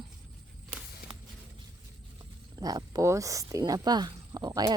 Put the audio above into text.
Tapos, tinapa. O kaya.